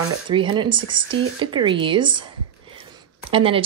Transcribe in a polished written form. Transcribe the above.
360 degrees. And then it